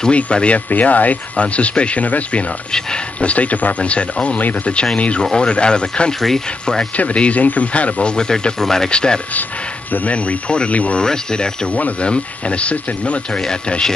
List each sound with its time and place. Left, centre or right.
0.1 s speech: left
0.7 s speech: left
3.9 s speech: left
5.2 s speech: centre
7.0 s speech: left
8.2 s speech: centre
10.0 s speech: left
11.7 s speech: left